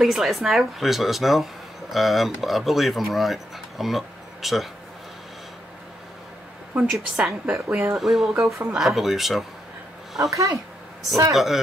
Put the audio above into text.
Please let us know. Please let us know. I believe I'm right. I'm not 100%, but we will go from there. I believe so. Okay. So.